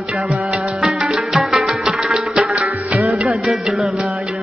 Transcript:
کوه. څه به د زړه وایم.